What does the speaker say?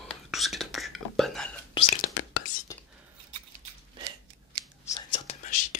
Tout ce qui est de plus banal, tout ce qui est de plus basique. Mais ça a une certaine magie.